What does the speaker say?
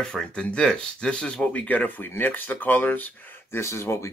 Different than this. This is what we get if we mix the colors. This is what we